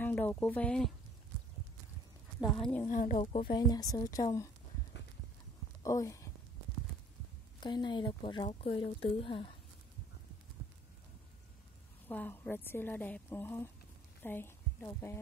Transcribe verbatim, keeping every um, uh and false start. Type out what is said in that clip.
Hàng đầu cô vé này. Đó, những hàng đầu cô vé nhà sơ trồng. Ôi, cái này là của rau cười đầu tư hả? Wow, rất siêu là đẹp đúng không? Đây, đầu vé.